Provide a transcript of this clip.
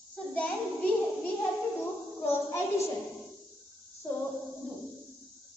So then we have to do cross addition. So do.